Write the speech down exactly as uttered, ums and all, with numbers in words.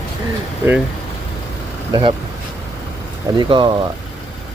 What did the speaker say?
เออ นะครับ อันนี้ก็